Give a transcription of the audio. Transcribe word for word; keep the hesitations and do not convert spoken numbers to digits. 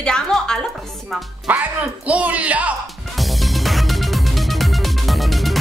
Vediamo alla prossima. Fanculo!